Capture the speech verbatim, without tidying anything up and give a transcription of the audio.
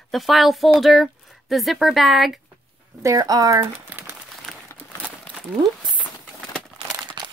The file folder, the zipper bag. There are, whoops,